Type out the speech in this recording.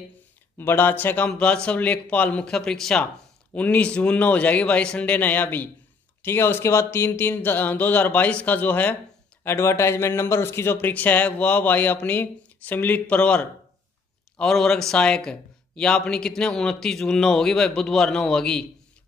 बड़ा अच्छा काम। राजस्व लेखपाल मुख्य परीक्षा 19 जून न हो जाएगी भाई, संडे न अभी, ठीक है। उसके बाद 3/3/2022 का जो है एडवर्टाइजमेंट नंबर, उसकी जो परीक्षा है वह भाई अपनी सम्मिलित प्रवर और वर्ग सहायक या अपनी कितने 29 जून न होगी भाई, बुधवार न होगी।